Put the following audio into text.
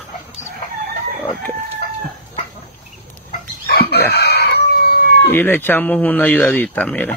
Okay. Ya. Y le echamos una ayudadita, miren.